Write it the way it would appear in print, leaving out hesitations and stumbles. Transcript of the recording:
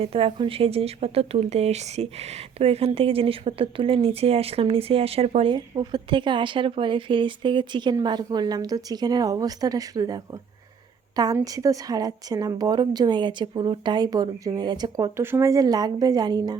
তো এখন সেই জিনিসপত্র তুলতে এসেছি। তো এখান থেকে জিনিসপত্র তুলে নিচে আসলাম। নিচে আসার পরে, উপর থেকে আসার পরে ফ্রিজ থেকে চিকেন বার করলাম। তো চিকেনের অবস্থাটা শুধু দেখো, টানছি তো ছাড়াচ্ছে না, বরফ জমে গেছে, পুরোটাই বরফ জমে গেছে। কত সময় যে লাগবে জানি না।